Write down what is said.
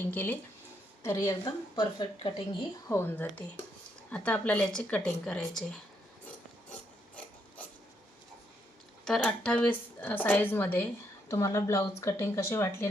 केली तरी एकदम परफेक्ट कटिंग ही होऊन जाते. आता आपल्याला याची कटिंग करायची. तर 28 साईजमध्ये तुम्हाला ब्लाऊज कटिंग कशी वाटली?